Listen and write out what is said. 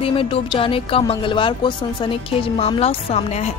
में डूब जाने का मंगलवार को सनसनीखेज मामला सामने आया है।